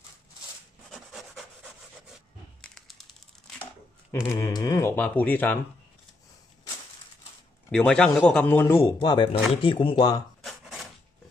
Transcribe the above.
ออกมาภูที่3เดี๋ยวมาชั่งแล้วก็คำนวณดูว่าแบบไหนที่คุ้มกว่า